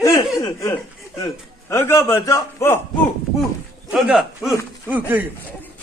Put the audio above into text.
Aga bacha, ba, bu, bu, aga, bu, bu, ke.